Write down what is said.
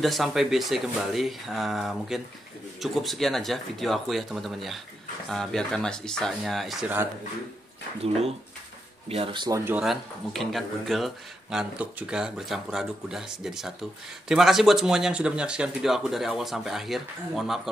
Udah sampai BC kembali, mungkin cukup sekian aja video aku ya teman-teman ya. Biarkan Mas Isanya istirahat dulu biar selonjoran, mungkin kan pegel, ngantuk juga bercampur aduk udah jadi satu. Terima kasih buat semuanya yang sudah menyaksikan video aku dari awal sampai akhir. Mohon maaf kalau